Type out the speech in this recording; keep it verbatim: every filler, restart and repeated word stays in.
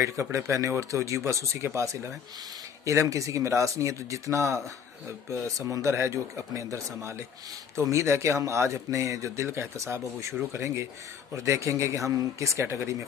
कपड़े पहने और तो जी बस उसी के पास इलम है। इलम किसी की मिरास नहीं है, तो जितना समुंदर है जो अपने अंदर समा ले। तो उम्मीद है कि हम आज अपने जो दिल का एहतसाब है वो शुरू करेंगे और देखेंगे कि हम किस कैटेगरी में।